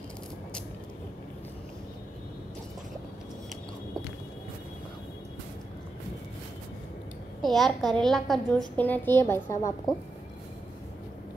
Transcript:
यार करेला का जूस पीना चाहिए भाई साहब आपको।